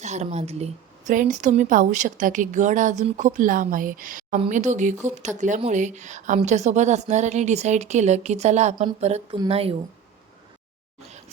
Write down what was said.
धारमांजली. Friends, तुम्ही पाहू शकता की गड अजून खूप लांब आहे. आम्ही दोघी खूप थकल्यामुळे आमच्यासोबत असणाऱ्यांनी डिसाईड केलं की चला, आपण परत पुन्हा येऊ.